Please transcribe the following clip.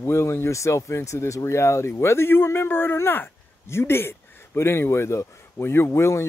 Willing yourself into this reality, whether you remember it or not, you did. But anyway, though, when you're willing